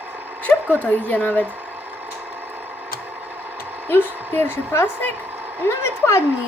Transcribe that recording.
Szybko to idzie nawet. Już pierwszy pasek, nawet ładnie.